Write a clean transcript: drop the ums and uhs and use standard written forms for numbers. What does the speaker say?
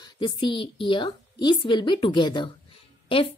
Just see here, is will be together.